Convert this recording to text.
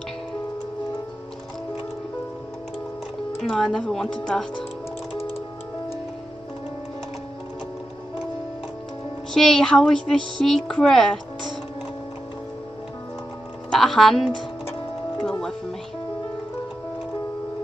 No, I never wanted that. Hey, how is the secret? Is that a hand? Get away from me.